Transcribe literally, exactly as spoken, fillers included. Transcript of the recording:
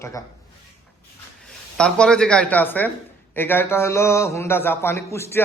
টাকা। তারপরে যে গাড়িটা আছে, এই গাড়িটা হলো হুন্ডা জাপানি, কুষ্টিয়া।